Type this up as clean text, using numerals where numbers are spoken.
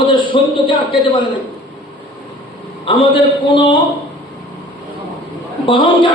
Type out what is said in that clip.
আমাদের সৈন্যকে আটকাতে পারে নাই, আমাদের কোনো বাহনকে।